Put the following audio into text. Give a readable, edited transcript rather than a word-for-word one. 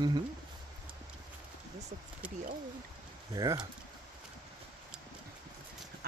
This looks pretty old. Yeah.